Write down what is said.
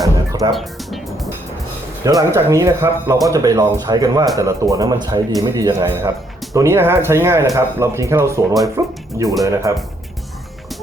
นะครับ เดี๋ยวหลังจากนี้นะครับเราก็จะไปลองใช้กันว่าแต่ละตัวนั้นมันใช้ดีไม่ดียังไงนะครับ ตัวนี้นะฮะใช้ง่ายนะครับ เราเพียงแค่เราสวมไว้ฟึบอยู่เลยนะครับ